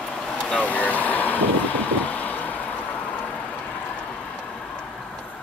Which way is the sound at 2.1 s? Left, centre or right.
Left.